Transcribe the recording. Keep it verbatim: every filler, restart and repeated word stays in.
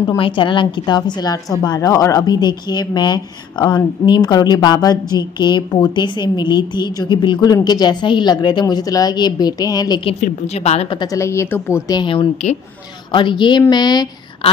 To my channel Ankita official आठ सौ बारह। और अभी देखिए मैं नीम करोली बाबा जी के पोते से मिली थी, जो कि बिल्कुल उनके जैसा ही लग रहे थे। मुझे तो लगा कि ये बेटे हैं, लेकिन फिर मुझे बाद में पता चला ये तो पोते हैं उनके। और ये मैं।